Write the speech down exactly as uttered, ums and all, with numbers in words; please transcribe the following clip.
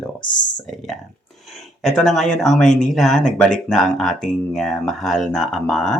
Ayan. Ito na ngayon ang Maynila. Nagbalik na ang ating uh, mahal na ama.